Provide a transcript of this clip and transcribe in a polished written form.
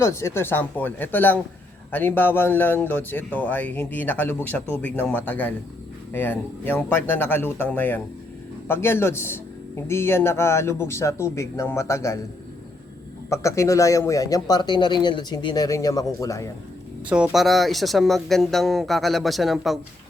Lods, ito sample. Ito lang, halimbawa lang Lods, ito ay hindi nakalubog sa tubig ng matagal. Ayan, yung part na nakalutang na yan. Pag yan Lods, hindi yan nakalubog sa tubig ng matagal. Pagka kinulayan mo yan, yung parte na rin yan Lods, hindi na rin yan makukulayan. So para isa sa magandang kakalabasan ng